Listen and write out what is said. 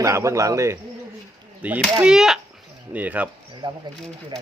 หน้าเบื้องหลังนี่ ตีเปี้ย นี่ครับ แล้วมันก็อยู่ที่ไหน